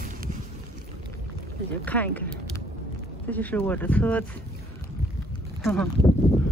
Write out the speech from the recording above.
这就看一看，这就是我的车子，呵呵。